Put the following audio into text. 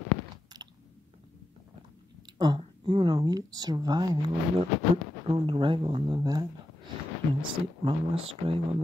Even though we surviving on the road arrival in Nevada, United States Wrong West Drive on.